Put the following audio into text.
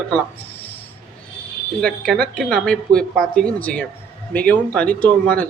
இருக்கலாம். இந்த கிணற்றின் அமைப்பு பார்த்தீங்கன்னு வச்சுக்கோங்க, மிகவும் தனித்துவமானது.